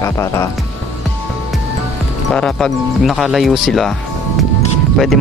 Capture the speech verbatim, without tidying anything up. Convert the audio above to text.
Para para pag nakalayo sila, pwede.